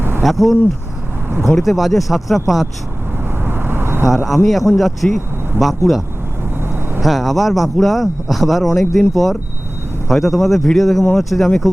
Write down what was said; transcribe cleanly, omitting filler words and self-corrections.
এখন ঘড়িতে বাজে 7:05, আর আমি এখন যাচ্ছি বাঁকুড়া। হ্যাঁ, আবার বাঁকুড়া, আবার অনেক দিন পর। হয়তো তোমাদের ভিডিও দেখে মনে হচ্ছে যে আমি খুব